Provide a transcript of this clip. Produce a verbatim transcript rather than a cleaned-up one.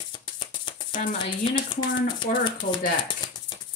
from a Unicorn Oracle deck.